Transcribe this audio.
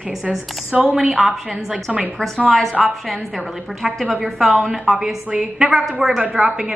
Cases, so many options, like so many personalized options. They're really protective of your phone, obviously. Never have to worry about dropping it.